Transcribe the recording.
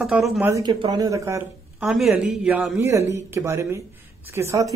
तारुफ माजी के पुराने अदाकार आमिर अली या अमीर अली के बारे में। इसके साथ ही।